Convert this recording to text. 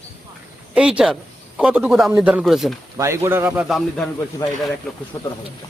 এইটার কতটুকু দাম নির্ধারণ করেছেন? ভাই, এগুলোর আপনার দাম নির্ধারণ করছি ভাই, এটার 1,17,000 টাকা।